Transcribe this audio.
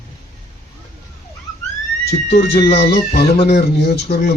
చిత్తూరు జిల్లాలో పలమనేరు నియోజకవర్గంలో.